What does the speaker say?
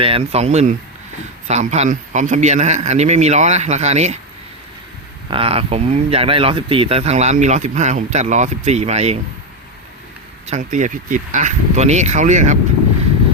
123,000พร้อมทะเบียนนะฮะ อันนี้ไม่มีล้อนะ ราคานี้ ผมอยากได้ล้อ14แต่ทางร้านมีล้อ15ผมจัดล้อ14มาเอง ช่างเตี้ยพิจิตรอ่ะ ตัวนี้เข้าเรื่องครับ